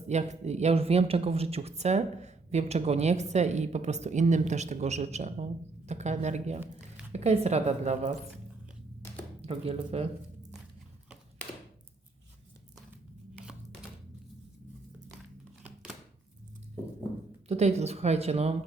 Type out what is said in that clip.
Ja już wiem, czego w życiu chcę, wiem, czego nie chcę i po prostu innym też tego życzę. O, taka energia. Jaka jest rada dla Was, drogie lwy? Tutaj to słuchajcie, no.